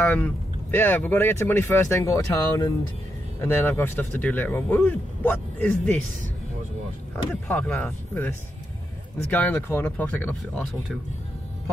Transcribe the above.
Yeah, we're gonna get some money first, then go to town, and then I've got stuff to do later on. What is this? What? How did they park that? Look at this. This guy in the corner parks like an absolute arsehole too.